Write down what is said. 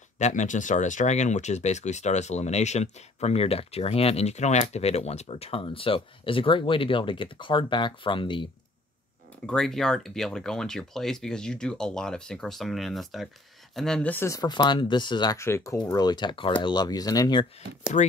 That mentions Stardust Dragon, which is basically Stardust Illumination from your deck to your hand, and you can only activate it once per turn. So it's a great way to be able to get the card back from the graveyard and be able to go into your plays, because you do a lot of synchro summoning in this deck. And then this is for fun. This is actually a cool, really tech card I love using in here. 3